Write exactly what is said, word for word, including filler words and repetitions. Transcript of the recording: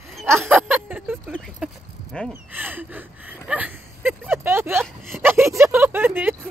何？大丈夫です。